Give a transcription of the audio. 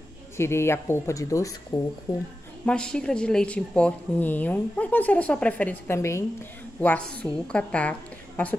Tirei a polpa de 2 cocos, uma xícara de leite em pó ninho, mas pode ser a sua preferência também. O açúcar, tá? O açúcar.